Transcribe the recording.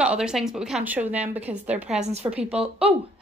Got other things, but we can't show them because they're presents for people. Oh,